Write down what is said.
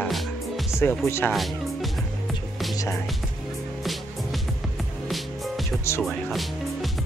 เสื้อผู้ชาย ชุดผู้ชาย ชุดสวยครับ